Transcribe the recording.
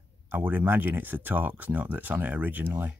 I would imagine it's the Torx nut that's on it originally.